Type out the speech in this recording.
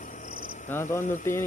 Tonton, nurti.